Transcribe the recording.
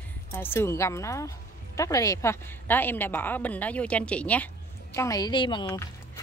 Sườn gầm nó rất là đẹp ha. Đó, em đã bỏ bình đó vô cho anh chị nha. Con này đi bằng.